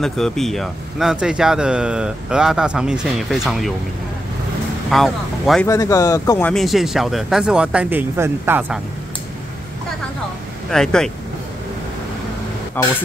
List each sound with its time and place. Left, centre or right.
0.0 s speech: centre
4.9 s speech: centre
5.7 s speech: centre
10.7 s speech: centre
12.8 s a man's voice: centre